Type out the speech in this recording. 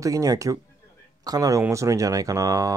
的にはかなり面白いんじゃないかな。